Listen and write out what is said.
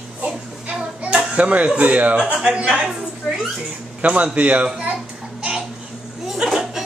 Come here, Theo. Max is crazy. Come on, Theo.